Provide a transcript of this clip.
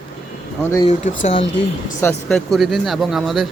আমাদের ইউটিউব চ্যানেলটি সাবস্ক্রাইব করে দিন এবং আমাদের।